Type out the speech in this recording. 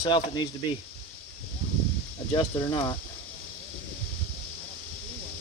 If it needs to be adjusted or not.